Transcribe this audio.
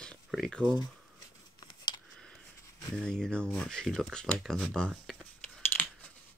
Pretty cool. Now you know what she looks like on the back.